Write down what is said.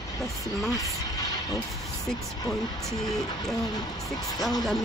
That's mass of 6.6 thousand.